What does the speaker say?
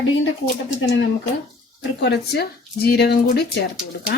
കടുകിന്റെ കൂട്ടത്തിൽ തന്നെ നമുക്ക് ഒരു കുറച്ച് ജീരകം കൂടി ചേർത്ത് കൊടുക്കാം.